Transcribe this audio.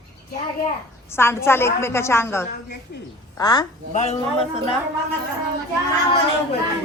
सांड चाल एकमेकाच्या अंगावर. आ.